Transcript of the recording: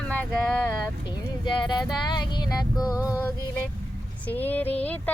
ಮಗ ಪಿಂಜರದಾಗಿನ ಕೋಗಿಲೆ ಸೀರಿ.